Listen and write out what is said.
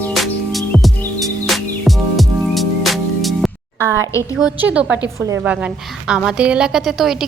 আর এটি হচ্ছে দোপাটি ফুলের বাগান। আমাদের এলাকাতে তো এটি।